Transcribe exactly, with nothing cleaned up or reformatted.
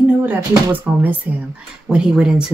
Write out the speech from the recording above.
He knew that people was gonna miss him when he went into.